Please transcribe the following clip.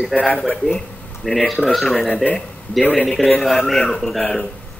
దాన్ని బట్టి నేను నేర్చుకున్న విషయం ఏంటంటే, దేవుడు ఎన్నిక లేని వారిని ఎన్నుకుంటాడు.